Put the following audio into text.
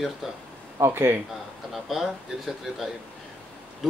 Tirta. Oke. Nah, kenapa? Jadi saya ceritain.